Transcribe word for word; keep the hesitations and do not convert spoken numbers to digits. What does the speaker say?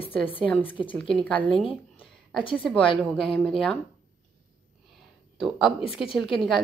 इस तरह से हम इसके छिलके निकाल लेंगे। अच्छे से बॉयल हो गए हैं मेरे आम। तो अब इसके छिलके निकाल।